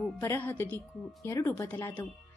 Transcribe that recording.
ಬರಹದ ದಿಕ್ಕು ಎರಡೂ ಬದಲಾದವು.